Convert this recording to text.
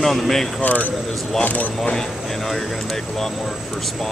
On the main card is a lot more money. You know, you're going to make a lot more for sponsors.